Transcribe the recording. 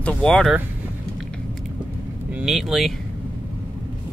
The water neatly.